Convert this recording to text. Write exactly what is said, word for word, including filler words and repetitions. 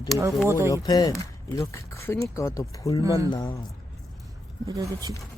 얼굴도 옆에 이렇게 크니까 또 볼맛 나. 그래도 지-